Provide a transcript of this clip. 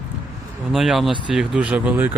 В наявності їх дуже велика.